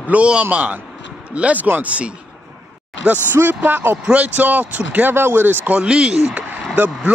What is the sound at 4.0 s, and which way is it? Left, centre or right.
Speech, centre.